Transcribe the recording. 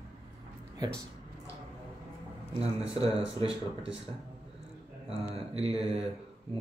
ಹೇಳಿ ಸರ್. ನನ್ನ ಹೆಸರು ಸುರೇಶ್ ಕಡಪಟ್ಟಿ ಸರ್. ಇಲ್ಲಿ.